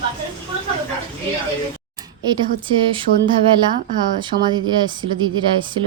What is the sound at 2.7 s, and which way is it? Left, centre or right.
Speech, right.